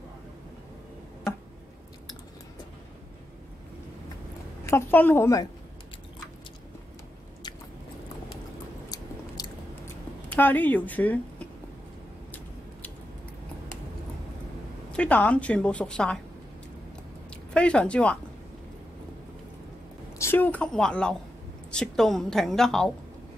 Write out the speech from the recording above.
十分好味。睇下啲瑤柱，啲蛋全部熟晒，非常之滑，超級滑溜，食到唔停得口。